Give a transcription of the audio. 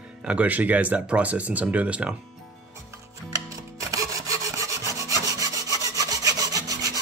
I'll go ahead and show you guys that process since I'm doing this now.